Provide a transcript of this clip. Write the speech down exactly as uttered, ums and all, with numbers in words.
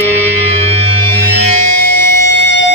(no speech)